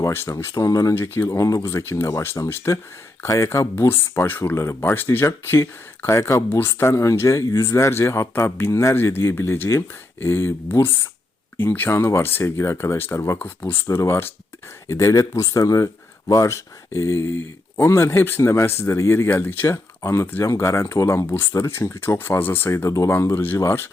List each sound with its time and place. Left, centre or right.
0.0 s speech: left
0.9 s speech: left
1.4 s speech: left
13.4 s speech: left
13.8 s speech: left